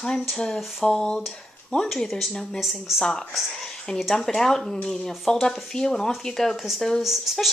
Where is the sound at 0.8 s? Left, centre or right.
Centre.